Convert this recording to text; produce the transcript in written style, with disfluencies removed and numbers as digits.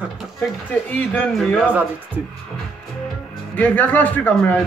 Pek de iyi dönmüyor. Biraz daha dik tutayım. Yaklaştır kamerayı.